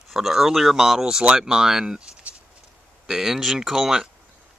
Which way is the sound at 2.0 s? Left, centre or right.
Right.